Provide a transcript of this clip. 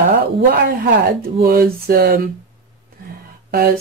What I had was